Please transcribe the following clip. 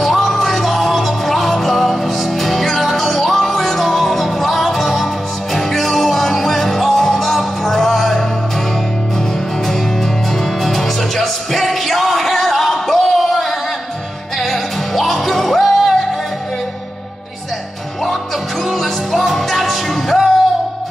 One with all the problems. You're not the one with all the problems. You're the one with all the pride. So just pick your head up, boy, and walk away. And he said, walk the coolest walk that you know.